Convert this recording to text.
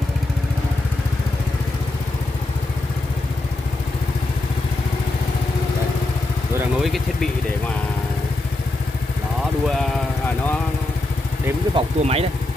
Đây, tôi đang nối cái thiết bị để mà nó đua, nó đếm cái vòng tua máy đây.